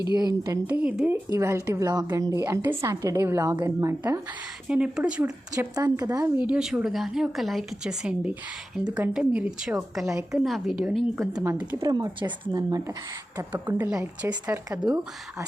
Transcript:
Video ఏంటంటే ఇది ఇవాల్టి వ్లాగ్ అండి, అంటే సాటర్డే వ్లాగ్ అనమాట. నేను ఎప్పుడు చెప్తాను కదా, వీడియో చూడగానే ఒక లైక్ ఇచ్చేసేయండి. ఎందుకంటే మీరు ఇచ్చే ఒక్క లైక్ నా వీడియోని ఇంకొంతమందికి ప్రమోట్ చేస్తుంది అనమాట. తప్పకుండా లైక్ చేస్తారు కదూ. ఆ.